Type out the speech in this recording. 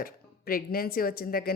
Pregnancy వచ్చిన దగ్గర.